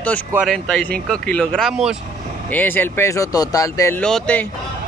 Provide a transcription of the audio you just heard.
45 kilogramos es el peso total del lote.